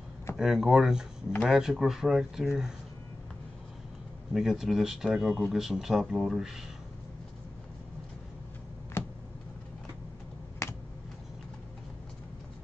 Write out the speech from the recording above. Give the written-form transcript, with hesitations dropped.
Aaron Gordon, Magic Refractor. Let me get through this stack. I'll go get some top loaders.